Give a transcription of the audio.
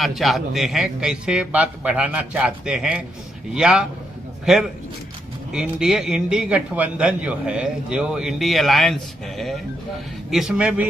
चाहते हैं, कैसे बात बढ़ाना चाहते हैं, या फिर इंडी गठबंधन जो है, जो इंडी अलायंस है, इसमें भी।